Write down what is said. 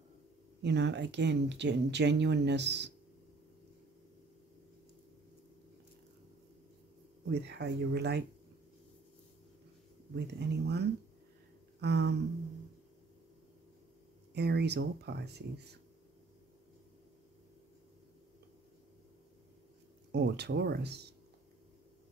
You know, again, genuineness with how you relate with anyone. Aries or Pisces or Taurus.